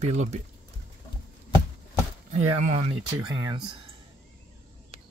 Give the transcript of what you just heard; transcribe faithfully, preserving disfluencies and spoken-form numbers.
Be a little bit. Yeah, I'm gonna need two hands.